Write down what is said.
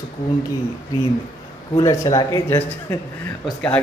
सुकून की नींद, कूलर चला के जस्ट उसके आगे।